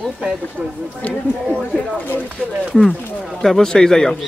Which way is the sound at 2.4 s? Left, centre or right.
Centre.